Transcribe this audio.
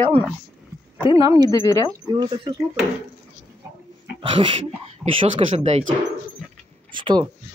Нам? Ты нам не доверял? И он это все слопает? Еще скажи, дайте. Что?